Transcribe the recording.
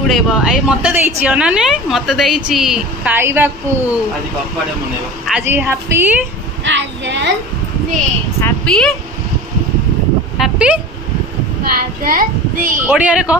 ଉଡ଼େଇବ। ଏଇ ମତେ ଦେଇଛି ଅନାନେ, ମତେ ଦେଇଛି ଖାଇବାକୁ। ଆଜି ବାପା ଡେ ମନେଇବା। ଆଜି happy happy happy. ଓଡ଼ିଆରେ କହ।